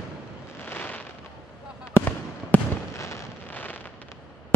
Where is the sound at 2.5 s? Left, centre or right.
Centre.